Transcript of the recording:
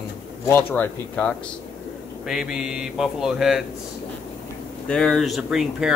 Walteri peacocks, baby buffalo heads. There's a breeding pair